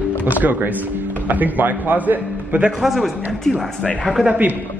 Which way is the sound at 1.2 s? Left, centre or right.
Right.